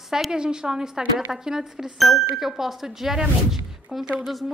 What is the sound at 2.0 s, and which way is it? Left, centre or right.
A woman's voice, centre.